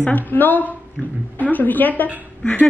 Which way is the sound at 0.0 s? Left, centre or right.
Left.